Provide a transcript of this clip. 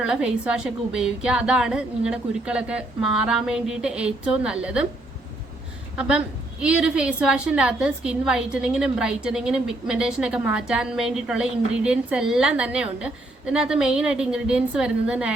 Face വാഷൊക്കെ ഉപയോഗിക്കുക. അതാണ് നിങ്ങളുടെ കുരുക്കളൊക്കെ മാറാൻ വേണ്ടിയിട്ട് ഏറ്റവും നല്ലത്. അപ്പം ഈ ഒരു ഫേസ് വാഷിൻ്റെ അകത്ത് സ്കിൻ വൈറ്റനിങ്ങിനും ബ്രൈറ്റനിങ്ങിനും പിഗ്മെൻറ്റേഷനൊക്കെ മാറ്റാൻ വേണ്ടിയിട്ടുള്ള ഇൻഗ്രീഡിയൻസ് എല്ലാം തന്നെയുണ്ട്. ഇതിനകത്ത് മെയിനായിട്ട് ഇൻഗ്രീഡിയൻസ് വരുന്നത്.